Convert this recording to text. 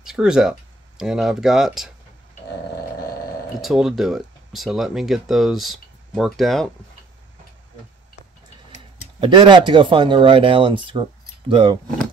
Screws out, and I've got the tool to do it. So let me get those worked out. I did have to go find the right Allen screw though.